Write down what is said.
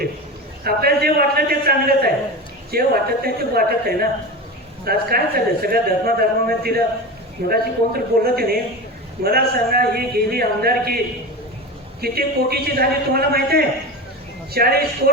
आपल्याला जे वाटलं ते चांगलंच आहे, जे वाटत नाही ते वाटत नाही ना. आज काय चाललंय सगळ्या धर्माधर्मामध्ये? तिला मगाशी कोणतरी बोललं ते नाही. मला सांगा, ही गेली आमदारकी किती कोटीची झाली तुम्हाला माहिती आहे? 40 कोटी.